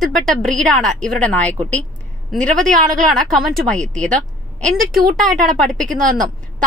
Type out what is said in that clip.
പ്പെട്ട ബ്രീഡാണ് ഇവരുടെ നായക്കുട്ടി. നിരവധി ആളുകളാണ് കമന്റുമായി എത്തിയത്. എന്ത് ക്യൂട്ടായിട്ടാണ് പഠിപ്പിക്കുന്നതെന്നും.